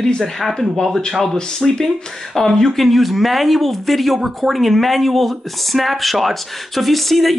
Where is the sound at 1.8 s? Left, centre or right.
Centre.